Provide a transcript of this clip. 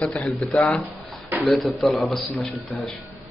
فاتح البتاعة لقيت الطلقة بس ما شلتهاش.